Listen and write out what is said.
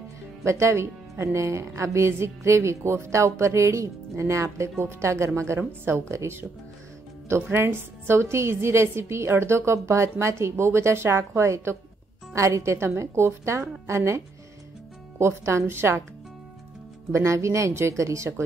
બતાવી અને આ બેઝિક ગ્રેવી કોફતા ઉપર રેડી અને આપણે કોફતા ગરમા ગરમ સર્વ કરીશું. તો ફ્રેન્ડ્સ, સૌથી ઇઝી રેસીપી, અડધો કપ ભાતમાંથી બહુ બધા શાક હોય તો આ રીતે તમે કોફતા અને કોફતાનું શાક બનાવીને એન્જોય કરી શકો.